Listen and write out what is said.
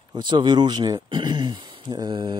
Ojcowie różnie.